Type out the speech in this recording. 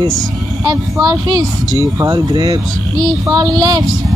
F for fish. G for grapes. G for grapes.